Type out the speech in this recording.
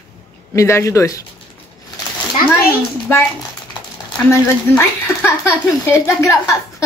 Me dá de dois. Dá Mano, vai. A mãe vai desmaiar no meio da gravação.